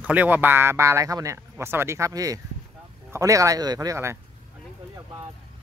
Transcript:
เขาเรียกว่าบาร์อะไรครับวันเนี้ยสวัสดีครับพี่ เขาเรียกอะไรเอ่ยเขาเรียกอะไร อันนี้เขาเรียกบาร์